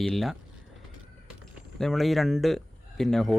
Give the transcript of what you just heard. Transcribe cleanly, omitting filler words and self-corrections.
ഇല്ല. നമ്മൾ ഈ രണ്ട് പിന്നെ.